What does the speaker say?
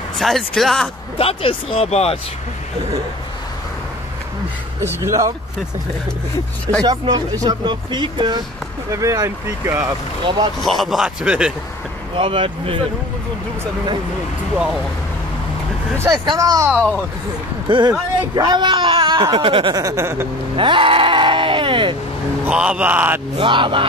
Ist alles klar? Das ist Robert! Ich glaube, ich hab noch Pike. Wer will einen Pike haben? Robert will. Robert will. Du bist ein Hurensohn, du bist ein Hurensohn, du auch. Die Scheiß Kamera aus! Meine Kamera aus! Hey! Robert! Robert!